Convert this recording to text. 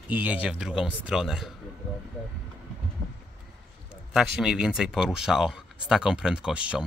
I jedzie w drugą stronę. Tak się mniej więcej porusza, o, z taką prędkością.